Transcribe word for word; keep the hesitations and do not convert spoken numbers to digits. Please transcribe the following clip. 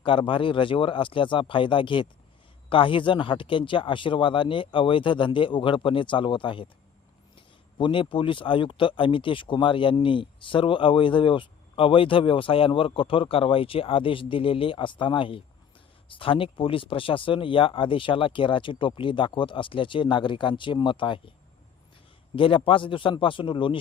कारभारी रजेवर असल्याचा फायदा घेत काहीजण हटक्यांच्या आशीर्वादाने अवैध धंदे उघडपणे चालवत आहेत. पुणे पोलीस आयुक्त अमितेश कुमार यांनी सर्व अवैध व्यव अवैध व्यवसायांवर कठोर कारवाईचे आदेश दिलेले असतानाही स्थानिक पोलीस प्रशासन या आदेशाला केराची टोपली दाखवत असल्याचे नागरिकांचे मत आहे. गेल्या पाच दिवसांपासून लोणी.